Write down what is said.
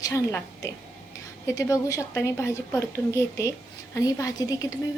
छान लागते. इथे बघू शकता मी भाजी परतून घेते आणि ही भाजी देखील तुम्ही.